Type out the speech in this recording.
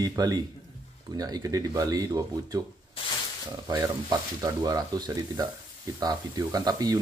Bali, punya IGD di Bali, dua pucuk, bayar 4.200.000, jadi tidak kita videokan, tapi.